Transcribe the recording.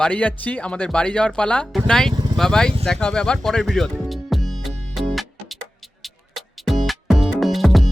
বাড়ি যাচ্ছি, আমাদের বাড়ি যাওয়ার পালা। গুড নাইট, বাবাই, দেখা হবে আবার পরের ভিডিওতে।